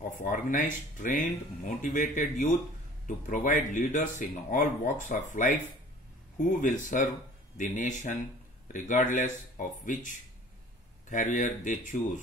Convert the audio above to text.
Of organized, trained, motivated youth to provide leaders in all walks of life who will serve the nation regardless of which career they choose.